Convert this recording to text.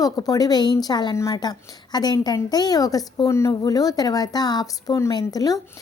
ఒక పొడి వేయించాలన్నమాట. అదేంటంటే ఒక స్పూన్ నువ్వులు, తర్వాత హాఫ్ స్పూన్ మెంతులు.